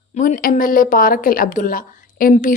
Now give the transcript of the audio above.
മുൻ MLA Parakkal Abdulla, MP.